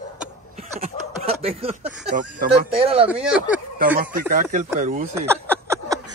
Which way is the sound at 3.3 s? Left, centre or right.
Centre.